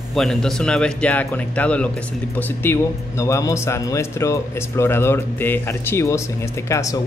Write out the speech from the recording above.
Bueno, entonces una vez ya conectado lo que es el dispositivo, nos vamos a nuestro explorador de archivos, en este caso.